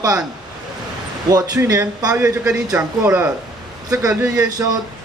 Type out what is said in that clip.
板，我去年8月就跟你讲过了，这个日夜休。